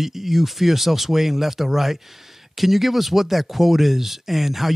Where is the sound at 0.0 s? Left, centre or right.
Centre.